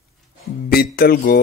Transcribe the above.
Beetal.